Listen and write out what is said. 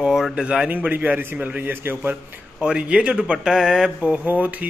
और डिज़ाइनिंग बड़ी प्यारी सी मिल रही है इसके ऊपर। और ये जो दुपट्टा है बहुत ही।